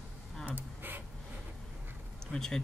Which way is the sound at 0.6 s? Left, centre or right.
Right.